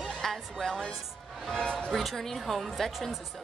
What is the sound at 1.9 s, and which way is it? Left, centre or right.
Speech, centre.